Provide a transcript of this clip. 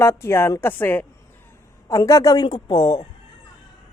Yan kasi ang gagawin ko po,